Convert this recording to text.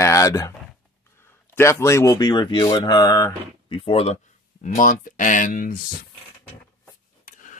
Definitely will be reviewing her before the month ends.